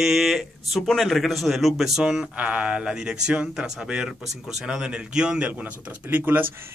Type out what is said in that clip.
Supone el regreso de Luc Besson a la dirección tras haber pues incursionado en el guión de algunas otras películas.